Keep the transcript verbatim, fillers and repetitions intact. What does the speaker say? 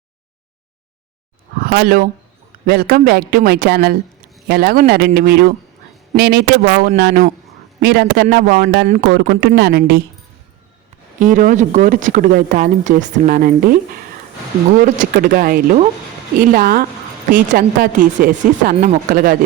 Hello, welcome back to my channel. ఎలాగున్నారండి మీరు? నేనైతే బాగున్నాను. మీరు అంతకన్నా బాగుండాలని కోరుకుంటున్నానండి. ఈరోజు గోరు చిక్కుడుగాయ తాలింపు చేస్తున్నానండి. గోరు చిక్కుడుగాయలు ఇలా పీచంతా తీసేసి సన్న ముక్కలుగా.